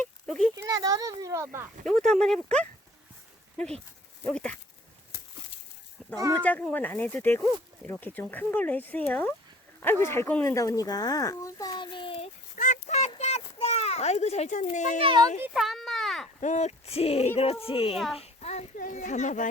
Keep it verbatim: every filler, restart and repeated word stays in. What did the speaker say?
여기. 준아, 너도 들어봐. 요것도 한번 해볼까? 여기, 여기 있다. 너무 작은 건 안 해도 되고 이렇게 좀 큰 걸로 해주세요. 아이고, 잘 꺾는다 언니가. 고사리. 찾았다. 아이고, 잘 찾네. 여기 담아. 그렇지, 그렇지. 아, 그래. 담아봐.